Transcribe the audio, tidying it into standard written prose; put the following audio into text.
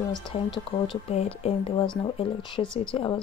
It was time to go to bed and there was no electricity. I was